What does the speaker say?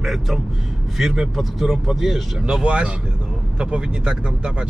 Tą firmę, pod którą podjeżdżam. No właśnie, no. To powinni tak nam dawać.